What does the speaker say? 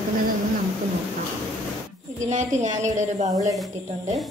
ഉണ്ടാക്കുന്നതെന്ന് നമുക്ക് നോക്കാം. ഇതിനായിട്ട് ഞാനിവിടെ ഒരു ബൗൾ എടുത്തിട്ടുണ്ട്.